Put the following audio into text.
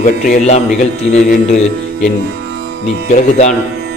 இவற்றையெல்லாம் நிகழ்த்தினேன் என்று நீ பிறகுதான்.